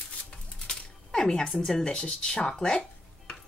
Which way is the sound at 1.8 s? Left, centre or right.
Left.